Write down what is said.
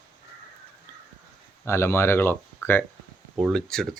അലമാരകളൊക്കെ പൊളിച്ചെടുത്ത്.